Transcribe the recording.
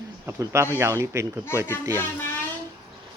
ครับคุณป้าพะเยานี่เป็นคนป่วยติดเตียง ไหม